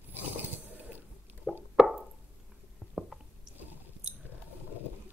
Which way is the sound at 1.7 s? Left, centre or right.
Centre.